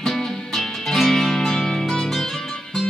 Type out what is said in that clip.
(no speech)